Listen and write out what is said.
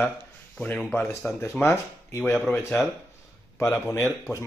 Poner un par de estantes más y voy a aprovechar para poner pues